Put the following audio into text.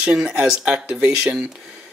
As activation.